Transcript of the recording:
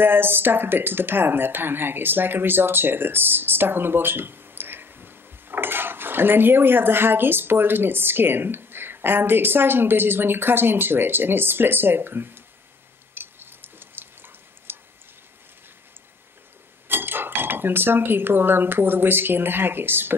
They're stuck a bit to the pan, their pan haggis, like a risotto that's stuck on the bottom. And then here we have the haggis boiled in its skin, and the exciting bit is when you cut into it and it splits open. And some people pour the whiskey in the haggis, but